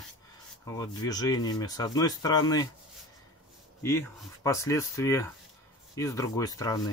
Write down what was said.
Вот движениями с одной стороны и впоследствии и с другой стороны.